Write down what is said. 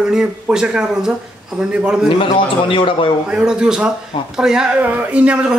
भने पैसा कहाँ रहन्छ? हाम्रो नेपालमै रहन्छ भन्ने एउटा भयो, एउटा त्यो छ। तर यहाँ इन्डियामा चाहिँ।